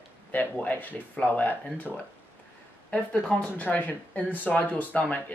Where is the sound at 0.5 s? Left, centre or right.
Left.